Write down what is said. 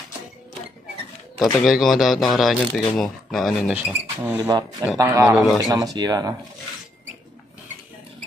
Tatanggal ko nga dapat nakaraan yan, tingnan mo, na ano na siya. Di ba? Nagtangka ka, muntik na masira, no?